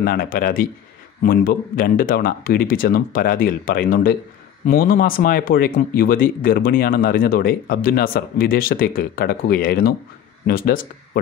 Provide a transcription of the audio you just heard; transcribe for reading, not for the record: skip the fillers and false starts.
എന്നാണ് പരാതി. മുൻപും 2 തവണ പീഡിപ്പിച്ചെന്നും പരാതിയിൽ പറയുന്നുണ്ട്. 3 മാസമായപ്പോഴേക്കും യുവതി ഗർഭിണിയാണെന്നറിഞ്ഞതോടെ അബ്ദുൽ നാസർ വിദേശത്തേക്ക് കടക്കുകയായിരുന്നു. News desk.